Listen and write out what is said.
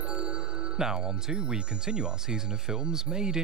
Now on to, we continue our season of films made in